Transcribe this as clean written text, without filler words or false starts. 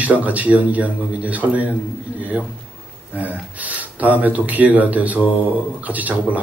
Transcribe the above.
씨랑 같이 연기하는 건 굉장히 설레는 일이에요. 네. 다음에 또 기회가 돼서 같이 작업을.